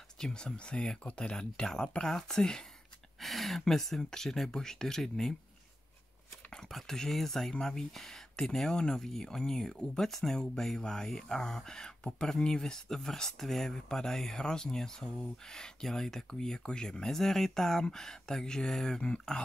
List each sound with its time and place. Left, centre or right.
0.2 s speech: left
3.2 s speech: centre
6.7 s speech: centre